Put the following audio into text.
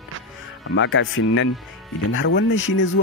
Amma kafin nan, idan har wannan shine zuwa.